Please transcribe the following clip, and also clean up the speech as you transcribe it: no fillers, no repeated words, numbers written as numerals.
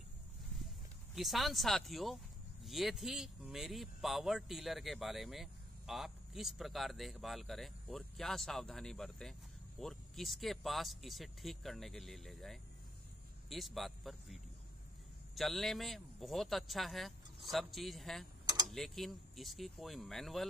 किसान साथियों, ये थी मेरी पावर टिलर के बारे में। आप किस प्रकार देखभाल करें और क्या सावधानी बरतें और किसके पास इसे ठीक करने के लिए ले जाएं, इस बात पर वीडियो। चलने में बहुत अच्छा है, सब चीज़ है, लेकिन इसकी कोई मैनुअल।